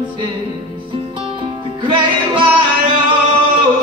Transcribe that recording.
The great wide.